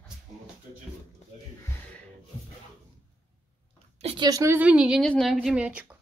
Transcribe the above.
Стеш, ну извини, я не знаю, где мячик.